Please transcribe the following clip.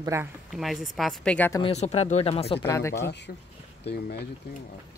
Sobrar mais espaço. Pegar também o soprador, dar uma soprada aqui. Baixo, tem o médio e tem o alto.